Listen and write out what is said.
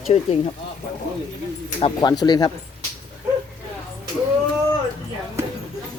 ชื่อจริงครับ ครับขวัญสุรินทร์ครับ